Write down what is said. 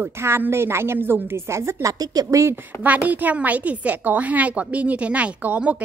Than nên là anh em dùng thì sẽ rất là tiết kiệm pin. Và đi theo máy thì sẽ có hai quả pin như thế này, có một cái.